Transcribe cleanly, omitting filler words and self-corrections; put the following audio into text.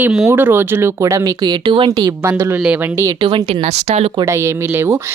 ఈ 3 రోజులు కూడా మీకు ఎటువంటి ఇబ్బందులు లేవండి, ఎటువంటి నష్టాలు కూడా ఏమీ లేవు.